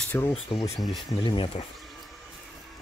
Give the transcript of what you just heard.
Стирол 180 миллиметров.